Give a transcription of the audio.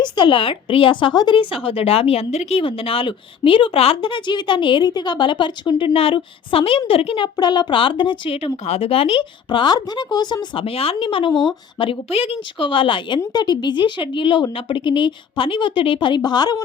The lord. ప్రియ సహోదరి సహోదరుడా, మీ అందరికీ వందనాలు. మీరు ప్రార్థన జీవితాన్ని ఏ రీతిగా బలపరుచుకుంటున్నారు? సమయం దొరికినప్పుడల్లా ప్రార్థన చేయటం కాదు కానీ ప్రార్థన కోసం సమయాన్ని మనము మరి ఉపయోగించుకోవాలా. ఎంతటి బిజీ షెడ్యూల్లో ఉన్నప్పటికీ, పని ఒత్తిడి, పని భారం.